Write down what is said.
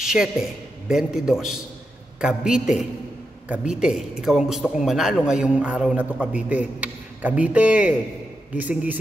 7, 22. Cavite. Cavite, ikaw ang gusto kong manalo ngayong araw na to, Cavite. Cavite, gising-gising.